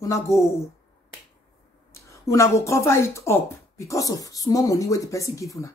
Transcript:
Una go cover it up because of small money wey the person give una.